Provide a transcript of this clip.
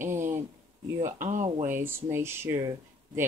And you always make sure that.